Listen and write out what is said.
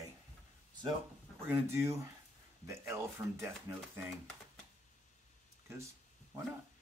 So we're gonna do the L from Death Note thing, because why not?